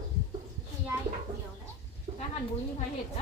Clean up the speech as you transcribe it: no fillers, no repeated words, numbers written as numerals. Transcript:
ไม่ใช่ยายเดียวแล้ว ถ้าหันบุญมีใครเห็น